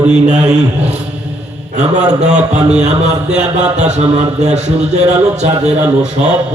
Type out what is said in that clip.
নাই। আমার দেওয়া পানি, আমার দেয়া বাতাস, আমার দেয়া সূর্যের আলো, চাঁদের আলো, সব।